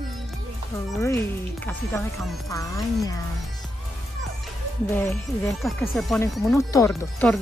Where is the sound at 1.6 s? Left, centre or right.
Centre.